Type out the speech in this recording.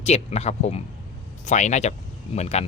7 นะครับผม ไฟน่าจะเหมือนกัน